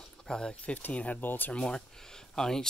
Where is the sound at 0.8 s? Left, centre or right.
Left.